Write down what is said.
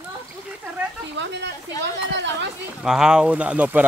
Si vos me la lavas, sí. Ajá, una, no, pero.